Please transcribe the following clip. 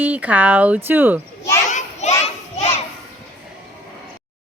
ખાઉં છું.